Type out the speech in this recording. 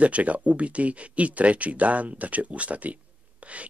Da će ga ubiti i treći dan da će ustati.